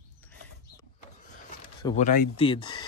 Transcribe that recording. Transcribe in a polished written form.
So what I did